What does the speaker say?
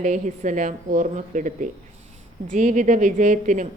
അലൈഹിസ്സലാം ഓർമ്മപ്പെടുത്തി. ജീവിത വിജയത്തിനും.